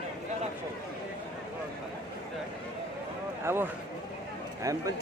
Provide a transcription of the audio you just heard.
अब हामी पनि।